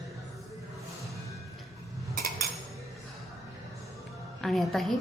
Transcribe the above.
आणि आता हे